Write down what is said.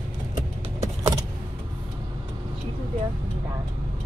취소되었습니다.